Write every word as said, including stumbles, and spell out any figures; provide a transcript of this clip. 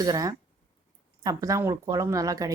அப்போ தான் உங்களுக்கு குழம்பு நல்லா கிடைக்கும்.